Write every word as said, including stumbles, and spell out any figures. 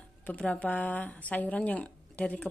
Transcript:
Beberapa sayuran yang dari